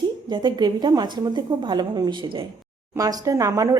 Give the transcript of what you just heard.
যাতে গ্রেভিটা মাছের মধ্যে খুব ভালোভাবে মিশে যায়। মাছটা নামানোর।